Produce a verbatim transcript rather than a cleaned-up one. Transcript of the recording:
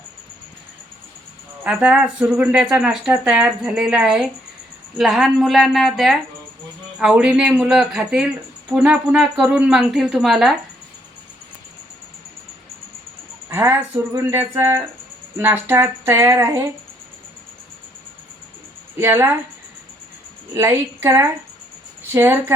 आता सुरगुंड्याचा नाश्ता तयार झालेला आहे. लहान मुलांना द्या, आवडीने मुलं खातील, पुन्हा पुन्हा करून मागतील तुम्हाला. हा सुरगुंड्याचा नाश्ता तयार आहे. याला लाईक करा, शेअर करा.